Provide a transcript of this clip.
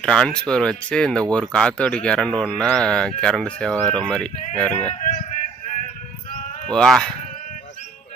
Transfer வச்சு இந்த ஒரு காற்றோடி கரண்ட் ஒன்றா கரண்ட் சேவ் ஆகிற மாதிரி பாருங்க. வா.